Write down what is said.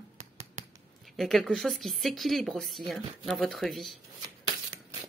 Il y a quelque chose qui s'équilibre aussi, hein, dans votre vie.